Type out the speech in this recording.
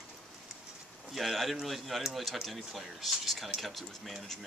Yeah, I didn't really talk to any players. Just kind of kept it with management.